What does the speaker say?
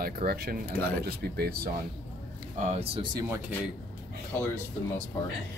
Correction, and that'll just be based on so CMYK colors for the most part.